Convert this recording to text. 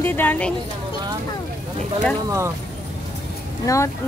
Hindi, darling. No.